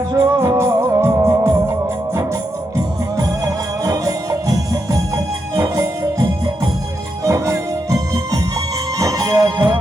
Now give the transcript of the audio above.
છો.